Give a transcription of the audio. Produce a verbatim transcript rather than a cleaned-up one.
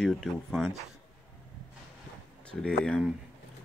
YouTube fans. Today I'm